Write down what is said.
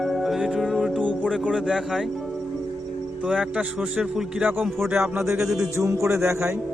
আমি একটু একটু উপরে করে দেখাই তো একটা সর্ষের ফুল কিরকম ফোটে আপনাদেরকে যদি জুম করে দেখাই।